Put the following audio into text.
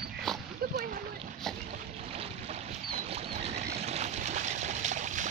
Good boy, Hamlet.